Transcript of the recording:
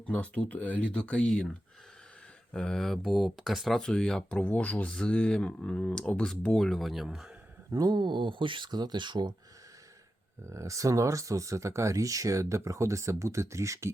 У нас тут лідокаїн, бо кастрацію я провожу з обезболюванням. Ну, хочу сказати, що свинарство — це така річ, де приходиться бути трішки.